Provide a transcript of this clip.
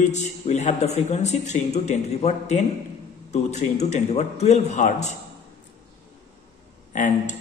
Which will have the frequency 3 into 10 to the power 10 to 3 into 10 to the power 12 Hertz, and